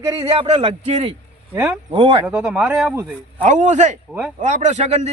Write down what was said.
કરી છે આપણે લક્ઝરી. એમ? હોય. એટલે તો મારે આવું છે. આવું છે. હોય. હવે આપણે સગન.